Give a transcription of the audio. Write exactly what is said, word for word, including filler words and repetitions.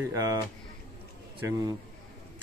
Chwng.